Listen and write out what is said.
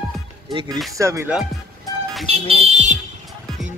एक रिक्शा मिला जिसमें तीन।